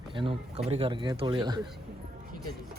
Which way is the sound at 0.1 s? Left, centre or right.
Centre.